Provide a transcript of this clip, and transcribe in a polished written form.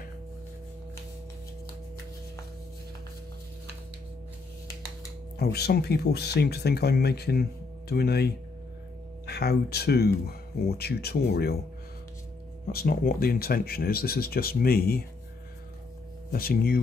Oh, some people seem to think I'm doing a how-to or tutorial. That's not what the intention is. This is just me letting you